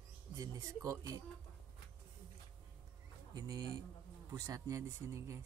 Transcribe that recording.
Jenis koi. Ini pusatnya di sini guys.